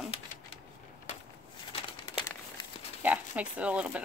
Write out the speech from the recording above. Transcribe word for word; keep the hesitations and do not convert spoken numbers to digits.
Yeah, makes it a little bit